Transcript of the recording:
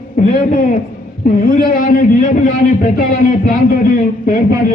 రేపు యూరియా కానీ డిఏపి కానీ పెట్టాలనే ప్లాన్ తోటి ఏర్పాటు.